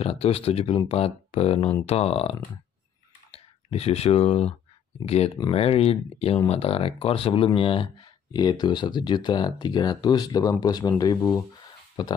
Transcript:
174 penonton. Disusul Get Married yang mematahkan rekor sebelumnya, yaitu 1.389.400.